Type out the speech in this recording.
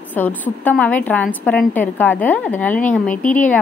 So சுத்தமாகவே transparent இருக்காது. அதனால நீங்கள் மெட்டீரியல்.